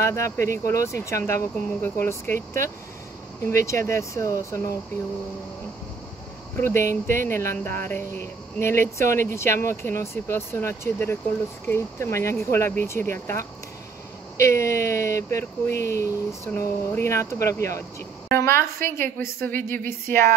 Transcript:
Pericolosi ci andavo comunque con lo skate, invece adesso sono più prudente nell'andare nelle zone, diciamo, che non si possono accedere con lo skate, ma neanche con la bici in realtà, e per cui sono rinato proprio oggi. Sono Muffin, che questo video vi sia